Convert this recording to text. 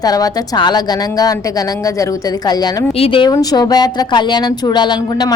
తర్వాత చాలా ఘనంగా అంటే ఘనంగా జరుగుతుంది కళ్యాణం. ఈ దేవుని శోభయాత్ర కళ్యాణం చూడాలనుకుంటే.